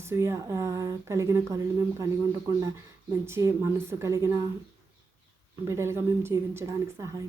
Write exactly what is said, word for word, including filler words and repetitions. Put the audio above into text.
అసూయ కలిగిన కనులు మేము కలిగి ఉండకుండా మంచి మనస్సు కలిగిన బిడ్డలుగా మేము జీవించడానికి సహాయం.